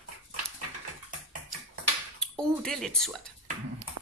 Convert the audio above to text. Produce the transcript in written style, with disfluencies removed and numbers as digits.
Det er lidt surt.